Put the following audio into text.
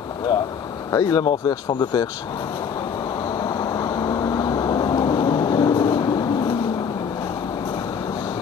Ja. Helemaal vers van de pers.